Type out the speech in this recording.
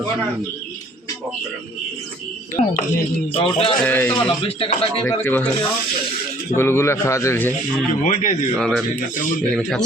এই যে দেখতে পাচ্ছেন, গুলগুলা খাওয়া চলছে আমাদের এখানে। খাচ্ছে।